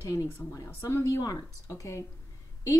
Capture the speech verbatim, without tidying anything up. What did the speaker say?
Entertaining someone else. Some of you aren't, okay?